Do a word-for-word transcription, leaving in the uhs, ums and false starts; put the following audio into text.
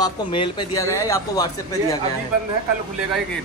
आपको मेल पे दिया गया है या आपको व्हाट्सएप पे दिया गया है? अभी बंद है, कल खुलेगा ये गेट।